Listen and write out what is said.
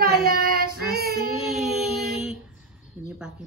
Asik. Ini pagi.